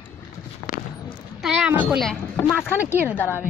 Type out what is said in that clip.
তাই আমার কোলে মাঝখানে কে রে দাঁড়াবে?